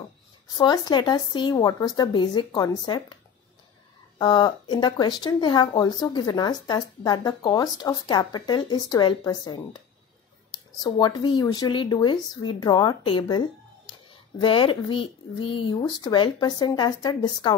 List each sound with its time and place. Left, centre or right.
0.5 s speech: centre
4.2 s speech: centre
10.8 s speech: centre
14.4 s speech: left